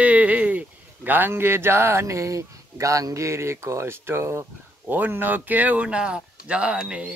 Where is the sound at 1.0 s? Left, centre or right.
Right.